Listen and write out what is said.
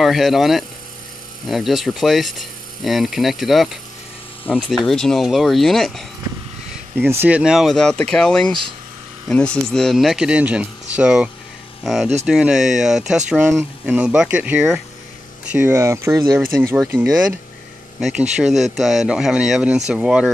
Head on it. I've just replaced and connected up onto the original lower unit. You can see it now without the cowlings, and this is the naked engine. So just doing a test run in the bucket here to prove that everything's working good, making sure that I don't have any evidence of water.